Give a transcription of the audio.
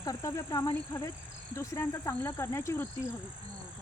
कर्तव्य प्रामाणिक हवेत, दुसऱ्यांचं चांगलं करण्याची वृत्ती हवी.